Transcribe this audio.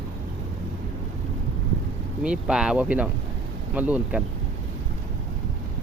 มีปลาบ่พี่น้อง มาลุ้นกัน